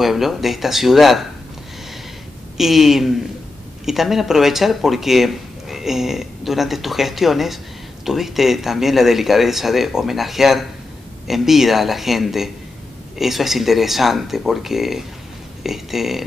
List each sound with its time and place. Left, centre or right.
0.0 s speech: centre
2.5 s speech: centre